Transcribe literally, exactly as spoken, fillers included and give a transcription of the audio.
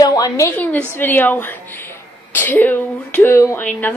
So I'm making this video to do another.